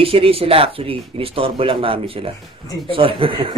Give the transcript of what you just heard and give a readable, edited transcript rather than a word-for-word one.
Busy rin sila actually. Inistorbo lang namin sila. So,